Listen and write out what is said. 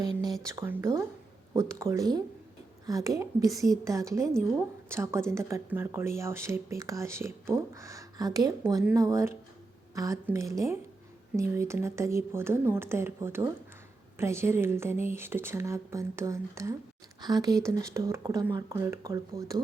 ಎಣ್ಣೆ ಹಚ್ಕೊಂಡು ಉತ್ಕೊಳ್ಳಿ. ಹಾಗೆ ಬಿಸಿ ಇದ್ದಾಗಲೇ ನೀವು ಚಾಕುದಿಂದ ಕಟ್ ಮಾಡ್ಕೊಳ್ಳಿ, ಯಾವ ಶೇಪ್ ಬೇಕು ಆ ಶೇಪು. ಹಾಗೆ 1 ಅವರ್ ಆದಮೇಲೆ ನೀವು ಇದನ್ನು ತೆಗಿಬೋದು. ನೋಡ್ತಾ ಇರ್ಬೋದು, ಪ್ರೆಷರ್ ಇಲ್ಲದೇ ಇಷ್ಟು ಚೆನ್ನಾಗಿ ಬಂತು ಅಂತ. ಹಾಗೆ ಇದನ್ನು ಸ್ಟೋರ್ ಕೂಡ ಮಾಡ್ಕೊಂಡು ಇಟ್ಕೊಳ್ಬೋದು.